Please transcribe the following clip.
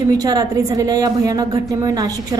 पंचमीच्या रात्री झालेल्या या भयानक घटनेमुळे नाशिक शहरात.